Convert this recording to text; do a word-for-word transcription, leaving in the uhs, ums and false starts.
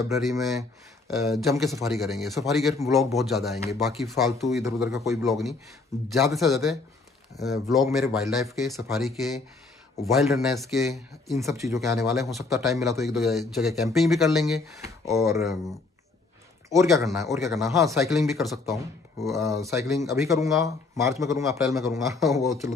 फरवरी में जम के सफारी करेंगे। सफारी के व्लॉग बहुत ज़्यादा आएंगे, बाकी फालतू इधर उधर का कोई व्लॉग नहीं। ज़्यादा से ज़्यादा व्लॉग मेरे वाइल्ड लाइफ के, सफारी के, वाइल्डरनेस के, इन सब चीज़ों के आने वाले हैं। हो सकता है टाइम मिला तो एक दो जगह कैंपिंग भी कर लेंगे। और और क्या करना है, और क्या करना है, हाँ साइकिलिंग भी कर सकता हूँ। साइकिलिंग अभी करूँगा, मार्च में करूँगा, अप्रैल में करूँगा, वो चलो।